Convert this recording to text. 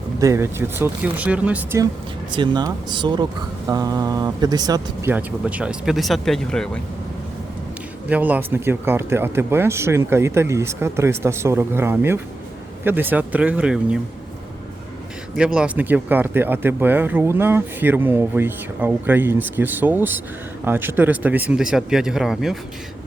9% жирності. Ціна 40, 55, вибачаюсь, 55 гривень. Для власників карти АТБ шинка італійська 340 грамів, 53 гривні. Для власників карти АТБ руна, фірмовий український соус 485 грамів.